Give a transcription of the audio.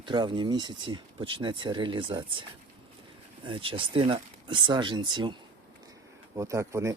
Травні місяці почнеться реалізація. Частина саджанців, отак вони.